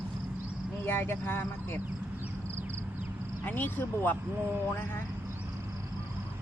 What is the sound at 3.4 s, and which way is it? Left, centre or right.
Speech, left.